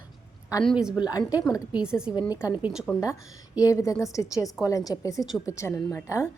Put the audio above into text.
అన్విజిబుల్ అంటే మనకి పీసెస్ ఇవన్నీ కనిపించకుండా ఏ విధంగా స్టిచ్ చేసుకోవాలని చెప్పేసి చూపించాను అనమాట.